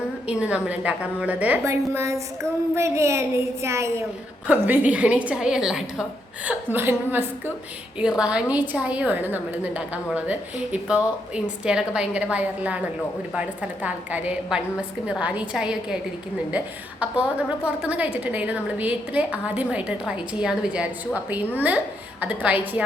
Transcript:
ഇന്ന് നമ്മൾ ഉണ്ടാക്കാൻ പോണത് ബൺമാസ്കും ബിരിയാണി ചായയും. ബിരിയാണി ചായ അല്ല കേട്ടോ, ബൺ മസ്കും ഇറാനി ചായയുമാണ് നമ്മളിന്ന് ഉണ്ടാക്കാൻ പോണത്. ഇപ്പോൾ ഇൻസ്റ്റയിലൊക്കെ ഭയങ്കര വൈറലാണല്ലോ, ഒരുപാട് സ്ഥലത്ത് ആൾക്കാർ ബൺ മസ്കും ഇറാനി ചായയൊക്കെ ആയിട്ടിരിക്കുന്നുണ്ട്. അപ്പോൾ നമ്മൾ പുറത്തുനിന്ന് കഴിച്ചിട്ടുണ്ടെങ്കിലും നമ്മൾ വീട്ടിൽ ആദ്യമായിട്ട് ട്രൈ ചെയ്യാമെന്ന് വിചാരിച്ചു. അപ്പോൾ ഇന്ന് അത് ട്രൈ ചെയ്യാൻ.